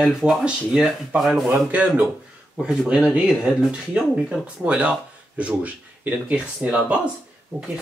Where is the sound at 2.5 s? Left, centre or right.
Centre.